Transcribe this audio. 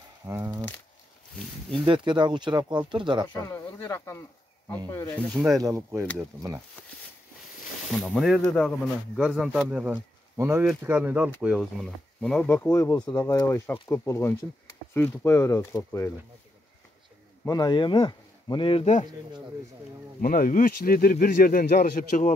Илдетке дагы учурап калыптыр дарактар. Ошону ылдыйрактан алып кое берели. Ушундай эле алып коелу деп. Мына жерде дагы, мына, горизонтальныйга, мына вертикальныйды алып коебуз. Мына боковой болсо дагы, аябай шак көп болгон үчүн суюлтуп кое беребиз, коркпой эле. Мына эми мына жерде, мына, үч лидер бир жерден жарышып чыгып.